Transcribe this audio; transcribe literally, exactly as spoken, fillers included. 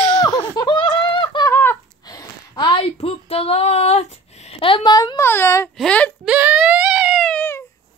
I pooped a lot, and my mother hit me!